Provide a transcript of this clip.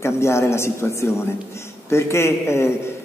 Cambiare la situazione, perché